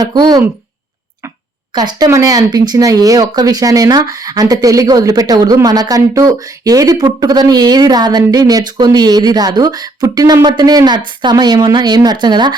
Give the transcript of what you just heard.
నాకు కష్టమనే అనిపించిన ఏ ఒక్క విషయానైనా అంత తేలిగ్గా వదిలిపెట్టకూడదు. మనకంటూ ఏది పుట్టుకతోని ఏది రాదండి, నేర్చుకుంది ఏది రాదు. పుట్టినమ్మటనే నడుస్తామా ఏమన్నా? ఏం నడచాం కదా.